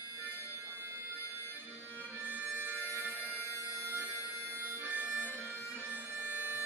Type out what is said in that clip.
(no speech)